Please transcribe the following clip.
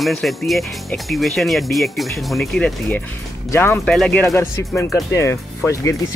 रहती है, एक्टिवेशन या डीएक्टिवेशन होने की रहती है। जहां हम पहला गियर अगर शिफ्टमेंट करते हैं, फर्स्ट गियर की।